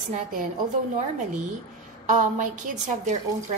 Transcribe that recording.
Natin. Although normally, my kids have their own